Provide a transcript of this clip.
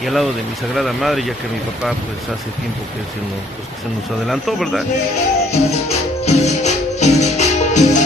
Y al lado de mi sagrada madre, ya que mi papá pues hace tiempo que se nos adelantó, ¿verdad?